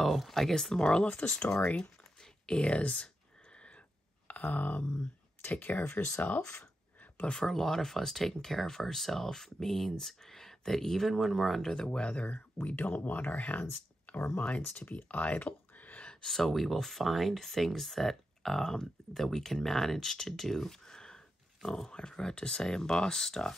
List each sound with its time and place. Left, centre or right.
0.0 s speech: centre; by 3.1 s left
4.3 s speech: left
7.2 s speech: centre
11.7 s speech: centre
14.1 s a sound: left
14.6 s speech: left
16.3 s speech: centre